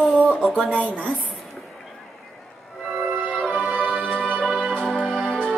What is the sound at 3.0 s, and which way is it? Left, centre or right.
Music, right.